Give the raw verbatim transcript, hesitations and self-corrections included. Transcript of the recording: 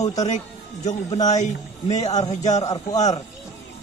Tarik jong ubenai Mei ar hajar arpuar.